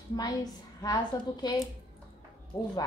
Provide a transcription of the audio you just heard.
Mais rasa do que o vaso.